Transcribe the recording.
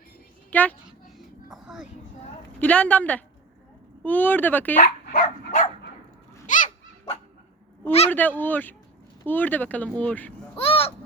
Gel. Gülendam de. Uğur de bakayım. Uğur de Uğur. Uğur de bakalım Uğur.